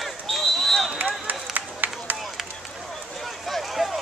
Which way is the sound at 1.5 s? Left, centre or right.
Right.